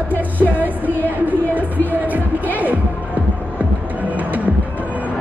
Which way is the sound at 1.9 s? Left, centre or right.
Right.